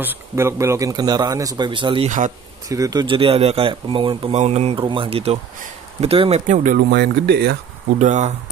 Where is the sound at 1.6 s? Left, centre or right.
Right.